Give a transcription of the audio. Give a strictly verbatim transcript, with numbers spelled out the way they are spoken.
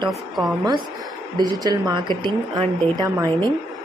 Of commerce, digital marketing and data mining.